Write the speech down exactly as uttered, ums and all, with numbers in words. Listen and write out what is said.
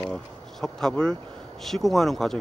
석탑을 시공하는 과정.